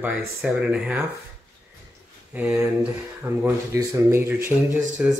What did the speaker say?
By 7.5, and I'm going to do some major changes to this.